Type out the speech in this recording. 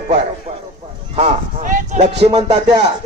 हा लक्ष्मण तात्या.